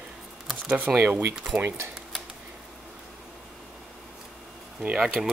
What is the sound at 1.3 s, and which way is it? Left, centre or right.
Speech, centre.